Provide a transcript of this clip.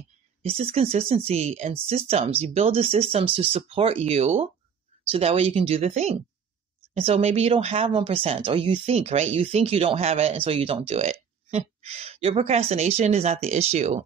It's just consistency and systems. You build the systems to support you so that way you can do the thing. And so maybe you don't have 1%, or you think, right? You think you don't have it, and so you don't do it. Your procrastination is not the issue.